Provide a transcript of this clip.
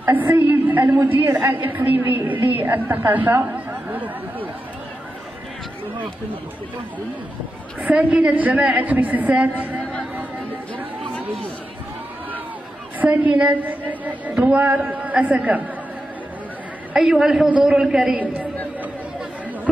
السيد المدير الإقليمي للثقافة، ساكنة جماعة وسسات، ساكنة دوار أسكا، أيها الحضور الكريم.